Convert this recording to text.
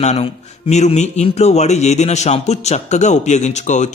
మీరు మీ ఇంట్లో వాడే ఏదైనా షాంపూ చక్కగా ఉపయోగించుకోవచ్చు.